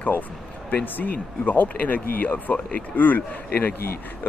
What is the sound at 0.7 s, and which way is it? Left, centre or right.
Speech, left.